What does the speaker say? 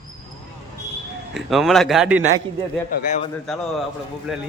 હમણાં ગાડી નાખી દે તો કાંઈ વાંધો નહીં. ચાલો આપણે બબલા.